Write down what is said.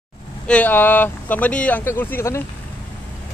Eh, somebody angkat kerusi kat sana.